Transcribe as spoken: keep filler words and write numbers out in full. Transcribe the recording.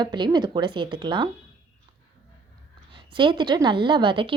கருவேப்பிலையும் இது கூட சேர்த்துக்கலாம். சேர்த்துட்டு நல்லா வதக்கி.